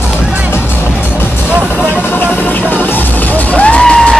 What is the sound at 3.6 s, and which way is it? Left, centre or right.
Music, centre.